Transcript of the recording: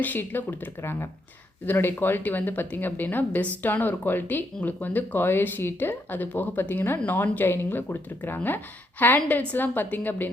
ஷீட்டில் கொடுத்துருக்குறாங்க. இதனுடைய குவாலிட்டி வந்து பார்த்திங்க அப்படின்னா பெஸ்ட்டான ஒரு குவாலிட்டி. உங்களுக்கு வந்து காயர் ஷீட்டு, அது போக பார்த்திங்கன்னா நான் ஜாயினிங்கில் கொடுத்துருக்குறாங்க. ஹேண்டில்ஸ்லாம் பார்த்திங்க அப்படின்னா.